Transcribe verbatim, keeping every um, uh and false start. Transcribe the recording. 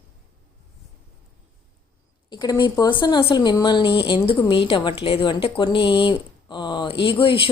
ఇక్కడ మీ పర్సన్ అసలు మిమ్మల్ని ఎందుకు మీట్ అవ్వట్లేదు అంటే కొన్ని ఈగో ఇష్యూ.